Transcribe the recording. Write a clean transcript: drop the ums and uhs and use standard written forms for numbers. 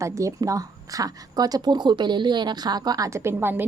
ตัดเย็บเนาะค่ะ ก็จะพูดคุยไปเรื่อยๆนะคะ ก็อาจจะเป็นวันเว้น